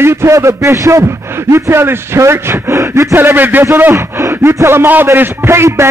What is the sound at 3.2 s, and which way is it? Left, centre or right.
Speech, right.